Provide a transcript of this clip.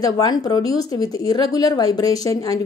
The one produced with irregular vibration and